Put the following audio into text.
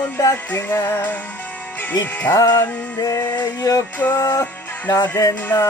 だけが傷んでゆく。なぜな。